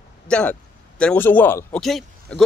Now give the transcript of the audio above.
There was a wall, okay?